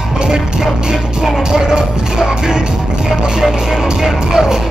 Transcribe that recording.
I like the continental pulling right up beside me. Beside my girl and then I'm down low.